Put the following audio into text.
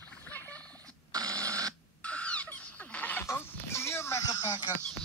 Oh dear, Makka Pakka.